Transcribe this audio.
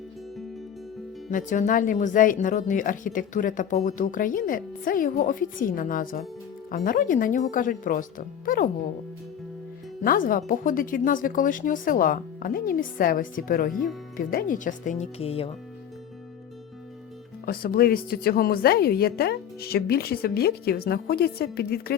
Національний музей народної архітектури та побуту України – це його офіційна назва, а в народі на нього кажуть просто Пирогово. Назва походить від назви колишнього села, а нині місцевості Пирогів в південній частині Києва. Особливістю цього музею є те, що більшість об'єктів знаходяться під відкритим